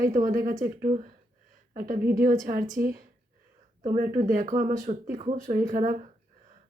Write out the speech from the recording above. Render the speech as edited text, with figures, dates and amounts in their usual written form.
তাই তোমাদের কাছে একটু একটা ভিডিও ছাড়ছি, তোমরা একটু দেখো। আমার সত্যি খুব শরীর খারাপ।